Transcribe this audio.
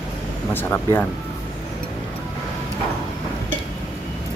Masarap yan.